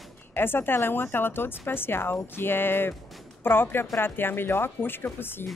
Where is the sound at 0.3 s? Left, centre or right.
Left.